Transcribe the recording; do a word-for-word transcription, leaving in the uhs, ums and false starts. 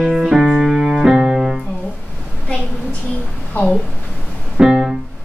好。第五次。好。